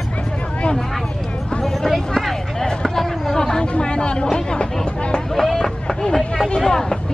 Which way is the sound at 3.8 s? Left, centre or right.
Left.